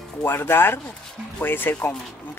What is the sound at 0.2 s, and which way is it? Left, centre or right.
Speech, left.